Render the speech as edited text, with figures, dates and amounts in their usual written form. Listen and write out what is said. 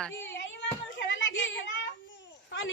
ইমামুল খেলা না কে খেলা?